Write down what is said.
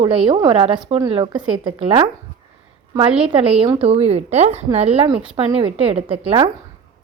தூளையும் ஒரு அரை ஸ்பூன் அளவுக்கு சேர்த்துக்கலாம். மல்லித்தழையும் தூவி விட்டு நல்லா மிக்ஸ் பண்ணி விட்டு எடுத்துக்கலாம்.